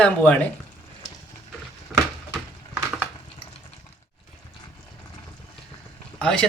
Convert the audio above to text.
പോവാണ്.